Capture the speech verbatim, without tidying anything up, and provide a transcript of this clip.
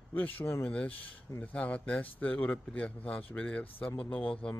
We şuňa meňzeş, indi sagat näçede öwrenip bilýäs, mysal üçin, men eger Istanbulda bolsam.